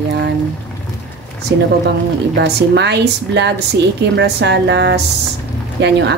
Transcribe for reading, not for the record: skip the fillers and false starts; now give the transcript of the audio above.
Yan. Sino pa bang iba? Si Mais Vlog, si Ikim Rasalas. Yan yung